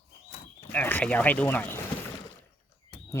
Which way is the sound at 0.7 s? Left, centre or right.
Centre.